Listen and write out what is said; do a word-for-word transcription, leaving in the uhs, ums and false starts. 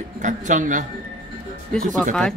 Kacang dah. Dia suka kacang.